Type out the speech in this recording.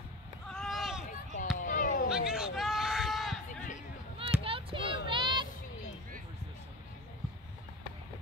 Nice ball. Come on, go to red.